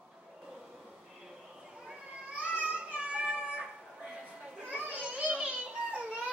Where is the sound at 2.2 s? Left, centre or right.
Right.